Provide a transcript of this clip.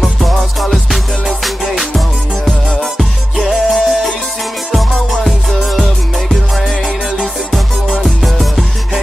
My boss, call it sprinkling some game on ya. Yeah, you see me throw my ones up, make it rain, at least a couple hundred. Hey.